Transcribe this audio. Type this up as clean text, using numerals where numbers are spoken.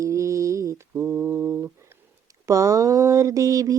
को। पारदी।